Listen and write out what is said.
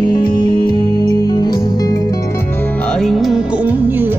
Anh cũng như.